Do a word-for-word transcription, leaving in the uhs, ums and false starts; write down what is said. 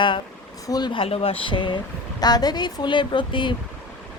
ফুল ভালোবাসে তাদের এই ফুলের প্রতি।